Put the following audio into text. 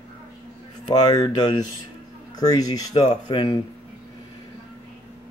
Fire does crazy stuff, and